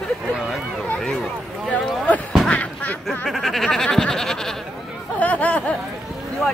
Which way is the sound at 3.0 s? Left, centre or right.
Centre.